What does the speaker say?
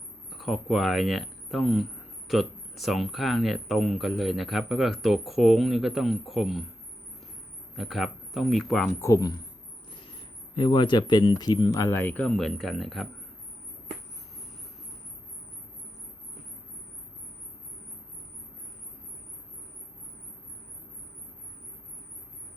คอควายเนี่ยต้องจดสองข้างเนี่ยตรงกันเลยนะครับ แล้วก็ตัวโค้งนี่ก็ต้องคม นะครับ ต้องมีความคม ไม่ว่าจะเป็นพิมพ์อะไรก็เหมือนกันนะครับ